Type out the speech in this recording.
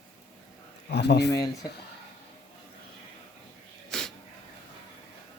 అన్ని మేల్సే.